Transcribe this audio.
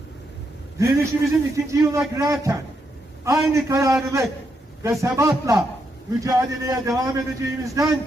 Direnişimizin ikinci yılına girerken aynı kararlılık ve sebatla mücadeleye devam edeceğimizden.